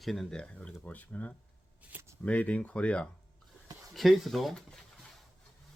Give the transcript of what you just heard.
있는데 이렇게 보시면은 Made in Korea 케이스도.